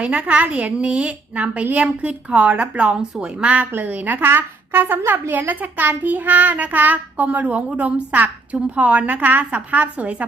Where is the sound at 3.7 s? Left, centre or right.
Right.